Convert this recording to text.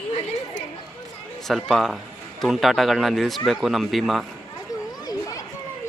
ಸ್ವಲ್ಪ ತುಂಟಾಟಗಳನ್ನ ನಿಲ್ಲಿಸ್ಬೇಕು ನಮ್ಮ ಭೀಮಾ.